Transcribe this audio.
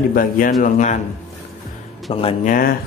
Di bagian lengannya.